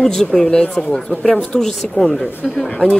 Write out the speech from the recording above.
Тут же появляется голос. Вот прям в ту же секунду. Они